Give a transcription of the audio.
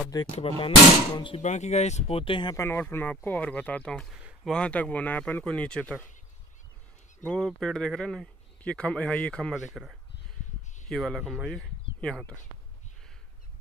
आप देख के बताना कौन सी। बाकी गाइस बोते हैं अपन और फिर मैं आपको और बताता हूँ। वहाँ तक बोना है अपन को, नीचे तक। वो पेड़ देख रहे हैं ना, ये खम्बा, यहाँ ये खम्बा दिख रहा है, ये वाला खम्बा, ये यहाँ तक।